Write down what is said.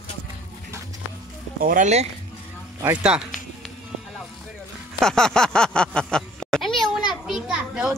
Órale. Ahí está. Una pica.